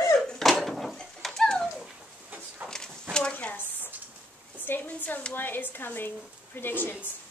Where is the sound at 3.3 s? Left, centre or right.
Left.